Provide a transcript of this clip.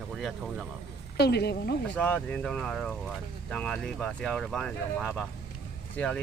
ကိုရီးယားထုံးစံပါ။ တုံးနေလေပေါ့နော်။ အစားသတင်းသုံးတာတော့ ဟိုတန်ဃာ၄ပါး ဆရာတော်တစ်ပါးနဲ့ဆို၅ပါး ဆရာလေး။